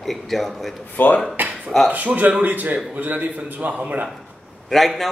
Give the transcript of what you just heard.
એક જવાબ હોય તો. ફોર શું જરૂરી છે ગુજરાતી ફિલ્મ્સમાં હમણાં? રાઈટ.